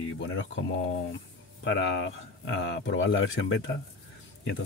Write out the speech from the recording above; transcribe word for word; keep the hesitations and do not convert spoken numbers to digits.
Y poneros como para a probar la versión beta. Y entonces.